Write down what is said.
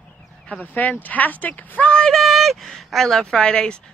Have a fantastic Friday! I love Fridays.